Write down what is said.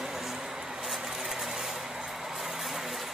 (no speech)